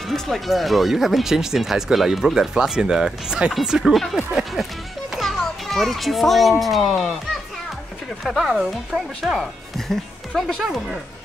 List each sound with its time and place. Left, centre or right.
0.1 s speech: centre
5.2 s children playing: centre
6.6 s speech: centre
8.2 s speech: centre